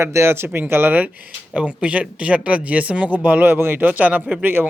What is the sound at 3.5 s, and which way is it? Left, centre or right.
Speech, right.